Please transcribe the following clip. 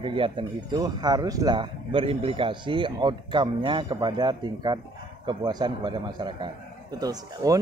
Kegiatan itu haruslah berimplikasi outcome-nya kepada tingkat kepuasan kepada masyarakat. Betul sekali.